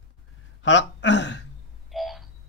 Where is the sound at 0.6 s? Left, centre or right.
Left.